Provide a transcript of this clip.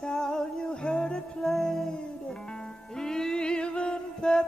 Town, you heard it played. Even Pep.